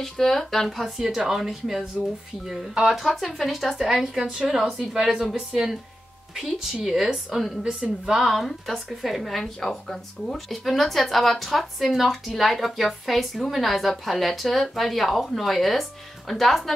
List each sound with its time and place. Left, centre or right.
0.0 s speech: centre
8.2 s speech: centre